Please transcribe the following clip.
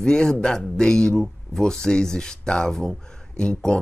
Verdadeiro vocês estavam em